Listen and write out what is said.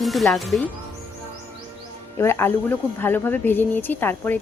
কিন্তু লাগবেই। এবার আলুগুলো খুব ভালোভাবে ভেজে নিয়েছি। তারপরে।